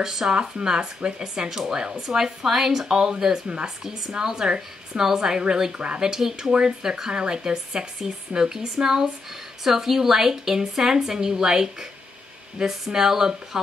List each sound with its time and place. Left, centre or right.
0.0 s a woman's voice: centre
0.4 s a woman's voice: right
3.4 s speech: right
4.1 s a woman's voice: centre
5.7 s speech: right
5.9 s a woman's voice: centre